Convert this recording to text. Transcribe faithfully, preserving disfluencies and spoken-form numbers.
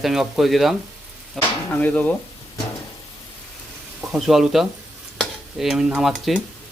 আমি অফ করে দিলাম, নামিয়ে দেবো কচু আলুটা। এই আমি নামাচ্ছি।